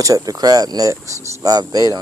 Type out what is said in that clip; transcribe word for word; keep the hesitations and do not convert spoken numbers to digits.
Check the crab next. Live bait on.